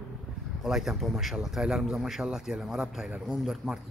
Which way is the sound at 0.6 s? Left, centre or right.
Centre.